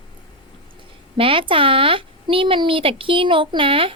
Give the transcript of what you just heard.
แม่จ๋า นี่มันมีแต่ขี้นกนะ